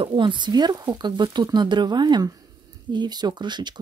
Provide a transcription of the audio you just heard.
Он сверху, как бы тут надрываем, и все, крышечку.